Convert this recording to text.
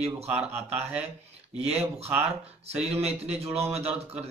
ये बुखार आता है। यह बुखार शरीर में इतने जोड़ों में दर्द कर।